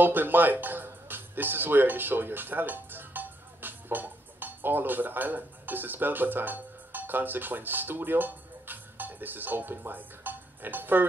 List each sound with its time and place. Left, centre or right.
0.0 s speech: right